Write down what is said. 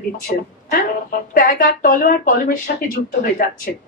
দিচ্ছেন। হ্যাঁ, ত্যাগ আর তলোয়ার কলমের সাথে যুক্ত হয়ে যাচ্ছে।